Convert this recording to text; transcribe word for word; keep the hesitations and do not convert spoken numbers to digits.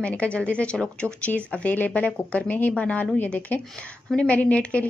मैंने कहा जल्दी से चलो जो चीज़ अवेलेबल है कुकर में ही बना लूँ। ये देखें हमने मैरिनेट के लिए।